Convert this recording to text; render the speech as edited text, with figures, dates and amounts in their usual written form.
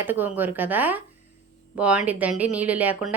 గోంగూర కదా, బాగుండిద్దండి నీళ్ళు లేకుండా.